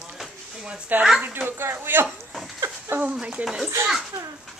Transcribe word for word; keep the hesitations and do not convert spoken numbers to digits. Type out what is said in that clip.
He wants Daddy to do a cartwheel. Oh my goodness.